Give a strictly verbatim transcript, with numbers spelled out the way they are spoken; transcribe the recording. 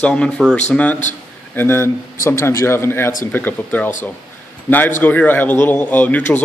Selman for cement, and then sometimes you have an Atson pickup up there also. Knives go here. I have a little uh, neutrals.